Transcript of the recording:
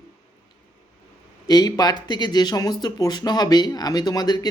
এই পাঠ থেকে যে সমস্ত প্রশ্ন হবে আমি তোমাদেরকে।